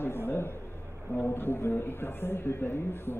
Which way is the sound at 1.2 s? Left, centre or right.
Left.